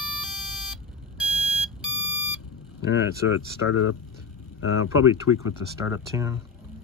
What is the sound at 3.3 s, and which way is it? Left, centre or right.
Speech, left.